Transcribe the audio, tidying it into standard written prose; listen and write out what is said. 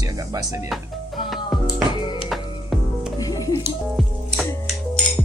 Agak basah dia. Oke.